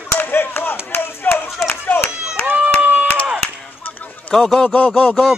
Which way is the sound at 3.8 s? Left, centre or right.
Left.